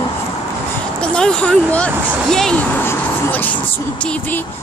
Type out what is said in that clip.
Got no homework, yay! Watch some TV.